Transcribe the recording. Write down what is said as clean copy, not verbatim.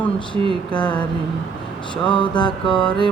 শিকারি সৌদা করে।